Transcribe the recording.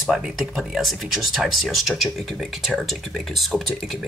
By me, think upon the as it features types here, stretch it, it can make it, tear it, it can make it, sculpt it, it can make.